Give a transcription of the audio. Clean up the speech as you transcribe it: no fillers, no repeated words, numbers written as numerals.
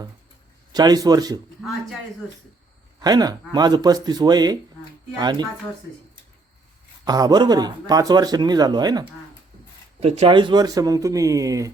40 वर्ष. हा, 40 वर्ष. आहे ना? माझं 35 वय आहे. हा, ती आणि 5 वर्षाची. हा, बरोबर आहे. 5 वर्षांनी मी झालो आहे ना. हा. तर 40 वर्ष मग तुम्ही.